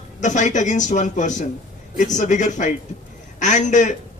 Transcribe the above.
The fight against one person. It's a bigger fight. And